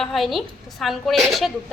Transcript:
হয়নি, তো স্নান করে এসে দুধটা।